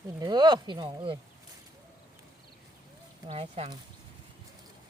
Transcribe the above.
กินเด้อพี่น้องเอ้ย หลายสั่ง